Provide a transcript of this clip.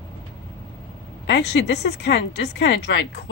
Actually, this kind of dried quick.